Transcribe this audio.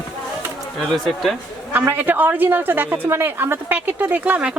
এটা হচ্ছে একটা। আমরা এটা অরিজিনালটা দেখাচ্ছি, মানে আমরা তো প্যাকেটটা দেখলাম, এখন।